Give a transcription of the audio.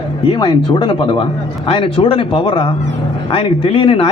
ఏం ఆయన చూడని పదవా? ఆయన చూడని పవరా? ఆయనకు తెలియని